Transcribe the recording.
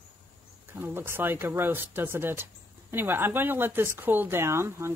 Kind of looks like a roast, doesn't it? Anyway, I'm going to let this cool down. I'm